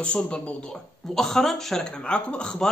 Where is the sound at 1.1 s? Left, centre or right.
Centre.